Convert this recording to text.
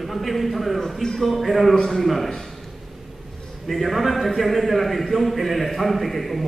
Lo que más me gustaba de los circos eran los animales. Me llamaba especialmente la atención el elefante que, como